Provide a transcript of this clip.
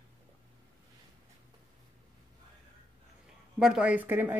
برضو ايس كريم.